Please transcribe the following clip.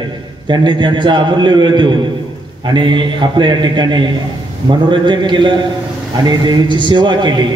त्यांनी त्यांचा अमूल्य वेळ देऊन आणि आपल्या या ठिकाणी मनोरंजन केलं आणि देवीची सेवा केली.